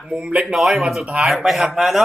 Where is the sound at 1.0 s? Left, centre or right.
Right.